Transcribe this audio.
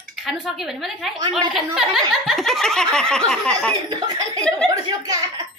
खानु सक्यो भने मात्रै खाए। अन्डा चाहिँ नखाने। नखाने, यो बरु यो खा।